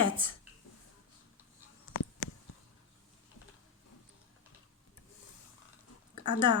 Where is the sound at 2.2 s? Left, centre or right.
Left.